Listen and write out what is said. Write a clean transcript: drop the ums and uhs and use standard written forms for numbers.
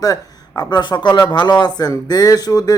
আপনারা সকলে ভালো আছেন। দেশ ও দেশ।